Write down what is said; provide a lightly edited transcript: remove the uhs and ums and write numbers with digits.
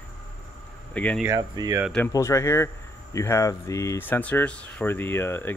Again, you have the dimples right here. You have the sensors for the